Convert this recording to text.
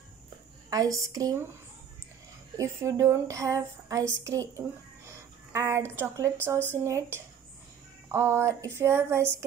Ice cream. If you don't have ice cream, add chocolate sauce in it, or if you have ice cream.